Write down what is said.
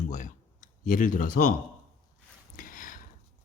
거예요. 예를 들어서.